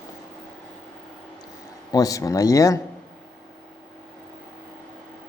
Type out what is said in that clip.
Ось вона є.